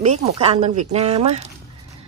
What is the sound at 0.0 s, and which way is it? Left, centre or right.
Speech, centre.